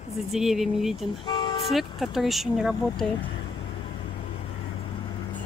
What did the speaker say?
За деревьями виден цирк, который еще не работает.